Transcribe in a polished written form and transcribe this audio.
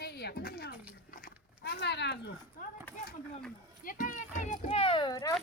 İyi yap. Allah razı olsun. Yeter yeter yeter.